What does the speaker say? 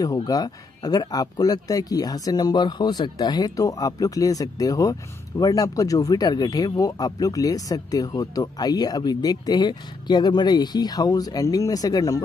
होगा। अगर आपको लगता है कि यहाँ से नंबर हो सकता है तो आप लोग ले सकते हो, वरना आपका जो भी टारगेट है वो आप लोग ले सकते हो। तो आइए अभी देखते हैं कि अगर मेरा यही हाउस एंडिंग में से अगर नंबर।